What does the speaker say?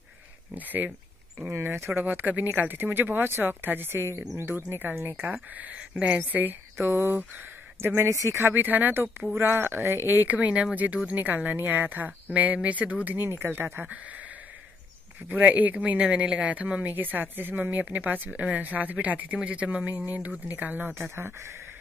जैसे थोड़ा बहुत कभी निकालती थी। मुझे बहुत शौक था जैसे दूध निकालने का भैंस से। तो जब मैंने सीखा भी था ना तो पूरा एक महीना मुझे दूध निकालना नहीं आया था, मेरे से दूध नहीं निकलता था। पूरा एक महीना मैंने लगाया था मम्मी के साथ। जैसे मम्मी अपने पास साथ बिठाती थी मुझे जब मम्मी ने दूध निकालना होता था।